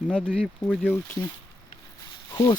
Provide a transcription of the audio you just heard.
На дві поділки.